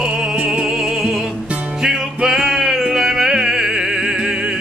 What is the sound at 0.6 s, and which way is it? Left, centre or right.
Music, centre.